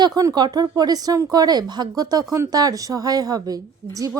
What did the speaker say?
যখন কঠোর পরিশ্রম করে, ভাগ্য তখন তার সহায় হবে। জীবন।